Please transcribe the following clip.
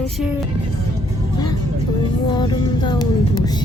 너무 아름다운 도시.